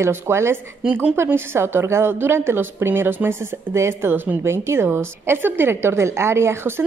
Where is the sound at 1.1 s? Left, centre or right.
Right.